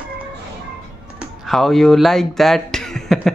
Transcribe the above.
How you like that?